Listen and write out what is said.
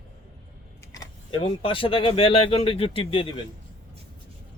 এবং পাশে থাকা বেল আইকনটা একটু টিপ দিয়ে দিবেন।